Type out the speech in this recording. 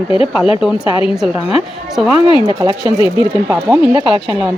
பேர் பல டோன் சாரின்னு சொல்கிறாங்க. ஸோ வாங்க, இந்த கலெக்ஷன்ஸ் எப்படி இருக்குன்னு பார்ப்போம். இந்த கலெக்ஷனில் வந்து.